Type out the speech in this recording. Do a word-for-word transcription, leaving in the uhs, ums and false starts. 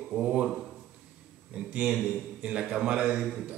Peor, ¿me entiende? En la Cámara de Diputados.